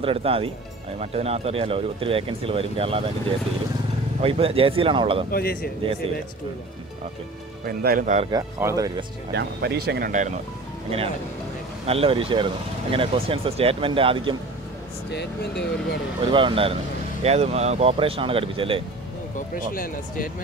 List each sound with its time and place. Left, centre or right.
0.0 s speech: right
5.3 s speech: left
7.6 s speech: right
8.3 s speech: centre
9.3 s speech: right
11.8 s speech: right
15.0 s speech: left
16.3 s speech: right
19.3 s speech: left